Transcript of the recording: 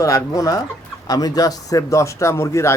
রাখবো না, আমি জাস্ট সেফ 10টা মুরগি।